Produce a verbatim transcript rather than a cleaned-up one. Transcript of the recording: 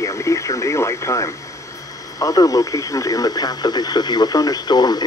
M Eastern Daylight Time. Other locations in the path of this severe thunderstorm.